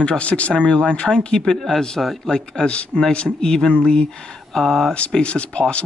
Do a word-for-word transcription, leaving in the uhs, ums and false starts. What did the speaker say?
Draw six centimeter line. Try and keep it as uh, like as nice and evenly uh, spaced as possible.